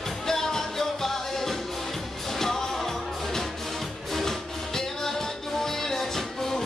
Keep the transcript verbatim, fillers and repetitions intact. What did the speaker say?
Now rock your body. Oh. Never like the way that you move.